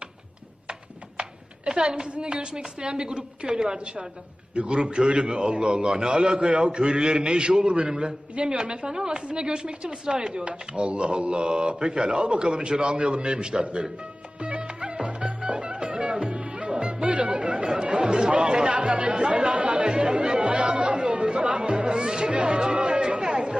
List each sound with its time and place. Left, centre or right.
1.1 s a sound: right
2.2 s a man's voice: right
14.4 s music: right
17.7 s chatter: right
18.7 s chatter: right
19.9 s chatter: right
21.8 s music: right
22.3 s chatter: right